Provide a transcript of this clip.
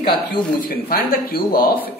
का cube पूछें, find the cube of.